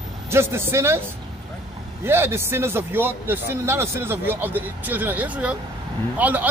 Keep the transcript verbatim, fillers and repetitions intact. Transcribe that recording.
Just the sinners? Yeah, the sinners of your, the sin, not the sinners of your, of the children of Israel. Mm-hmm. All the